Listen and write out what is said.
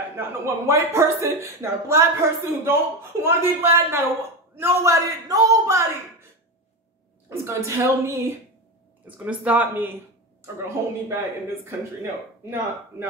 Not no one white person, not a black person who don't want to be black, not a nobody is gonna tell me, it's gonna stop me, or gonna hold me back in this country. No, no, no.